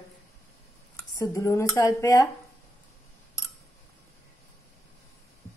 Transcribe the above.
සුදු ලුණු ස්වල්පයක්.